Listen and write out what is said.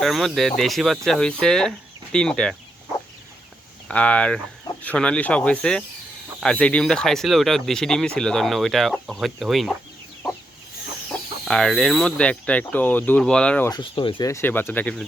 এর মধ্যে দেশি বাচ্চা হয়েছে তিনটা, আর সোনালি সব হয়েছে। আর যে ডিমটা খাইছিল ওইটাও দেশি ডিমই ছিল, জন্য ওইটা হয়নি। আর এর মধ্যে একটা একটু দুর্বল আর অসুস্থ হয়েছে, সে বাচ্চাটাকে একটু।